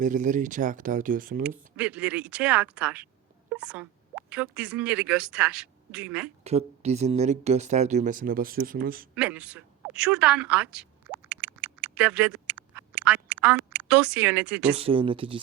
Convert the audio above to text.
Verileri içe aktar diyorsunuz. Verileri içe aktar. Son. Kök dizinleri göster. Düğme. Kök dizinleri göster düğmesine basıyorsunuz. Menüsü. Şuradan aç. Devre. An. Dosya yöneticisi. Dosya yöneticisi.